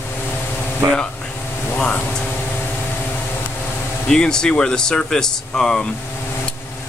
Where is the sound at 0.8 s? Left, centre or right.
Right.